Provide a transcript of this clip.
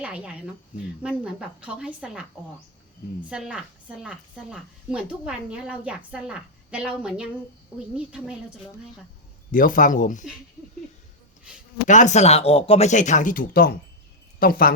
ลายๆอย่างเนาะ มันเหมือนแบบเขาให้สละออก สละสละสละ เหมือนทุกวันเนี้ยเราอยากสละ แต่เราเหมือนยังอุ้ยนี่ทำไมเราจะร้องไห้ปะ เดี๋ยวฟังผม การสละออกก็ไม่ใช่ทางที่ถูกต้อง ต้องฟัง